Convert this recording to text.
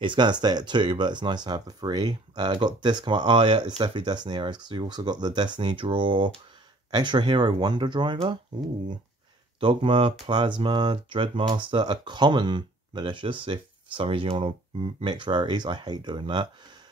It's going to stay at 2, but it's nice to have the 3. Got Disc. Oh, yeah, it's definitely Destiny Heroes, because we also got the Destiny Draw. Extra Hero Wonder Driver. Ooh. Dogma, Plasma, Dreadmaster, a common Malicious, if for some reason you want to mix rarities. I hate doing that.